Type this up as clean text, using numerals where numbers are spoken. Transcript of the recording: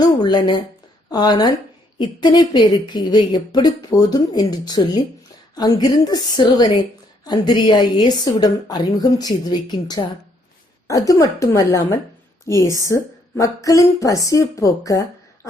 உள்ளன. ஆனால் இத்தனை பேருக்கு இவை எப்படி போதும் என்று சொல்லி அங்கிருந்த சிறுவனை அந்திரியா இயேசுவிடம் அறிமுகம் செய்து வைக்கின்றார். அது மட்டுமல்லாமல் இயேசு மக்களின் பசியை போக்க